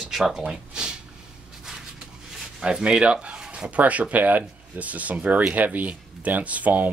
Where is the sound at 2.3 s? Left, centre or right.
Centre.